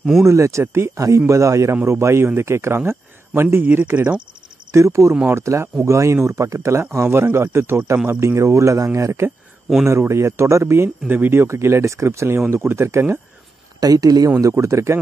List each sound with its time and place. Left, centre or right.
0.2 s speech: right
0.9 s speech: right
1.2 s speech: right
3.6 s speech: right
4.7 s speech: right
7.1 s speech: right
11.1 s speech: right
13.7 s speech: right
14.6 s speech: right